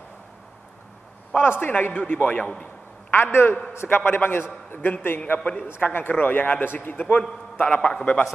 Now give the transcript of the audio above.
Palestin hari duduk di bawah Yahudi. Ada sekapal dia panggil genting apa ni, sekakan kera yang ada sikit tu pun tak dapat kebebasan.